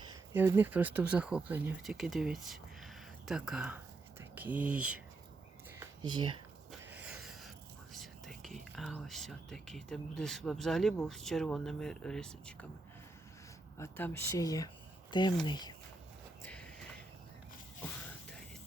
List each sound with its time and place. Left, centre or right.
0.1 s speech: centre
5.8 s a sound: centre
6.7 s a sound: centre
7.9 s whispering: centre
8.7 s speech: centre
13.7 s speech: centre